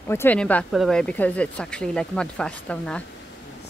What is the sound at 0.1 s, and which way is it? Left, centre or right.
Speech, centre.